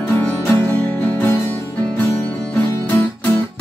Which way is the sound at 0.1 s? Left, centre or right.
Left.